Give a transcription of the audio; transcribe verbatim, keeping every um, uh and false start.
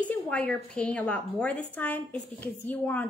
Reason why you're paying a lot more this time is because you are on